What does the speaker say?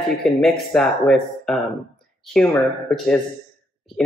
If you can mix that with humor, which is,